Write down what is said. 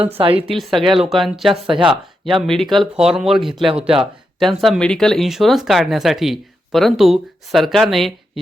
चाळीतील सगळ्या लोकांच्या सह्या या मेडिकल फॉर्मवर घेतल्या होत्या, त्यांचा मेडिकल इन्शुरन्स काढण्यासाठी. परंतु सरकारने.